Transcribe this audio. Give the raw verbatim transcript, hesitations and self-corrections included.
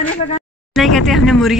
नहीं कहते हैं हमने मुर्गी।